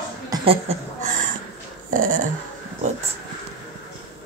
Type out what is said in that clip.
But.